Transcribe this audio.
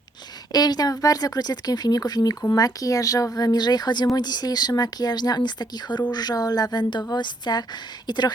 Witam w bardzo króciutkim filmiku makijażowym. Jeżeli chodzi o mój dzisiejszy makijaż dnia, on jest w takich różo-lawendowościach i trochę